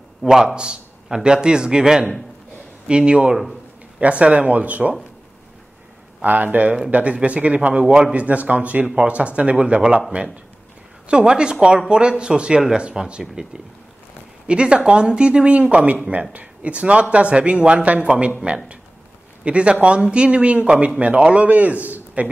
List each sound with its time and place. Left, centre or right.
0.2 s a man's voice: centre; by 4.9 s right
6.2 s a man's voice: right
11.1 s a man's voice: centre
14.5 s a man's voice: centre
19.4 s a man's voice: right